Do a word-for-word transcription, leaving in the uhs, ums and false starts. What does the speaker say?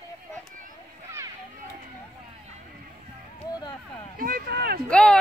Go!